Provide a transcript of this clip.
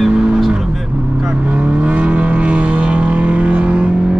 Para escrever. Cargo.